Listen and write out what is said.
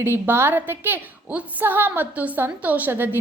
ಇಡೀ ಭಾರತಕ್ಕೆ ಉತ್ಸಾಹ ಮತ್ತು ಸಂತೋಷದ ದಿನ.